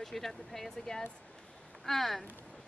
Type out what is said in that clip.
You'd have to pay as a guest.